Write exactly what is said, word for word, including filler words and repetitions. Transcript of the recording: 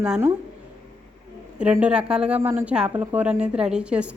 రెండు రకాలుగా మనం చేపల కూర అనేది రెడీ చేసుకో.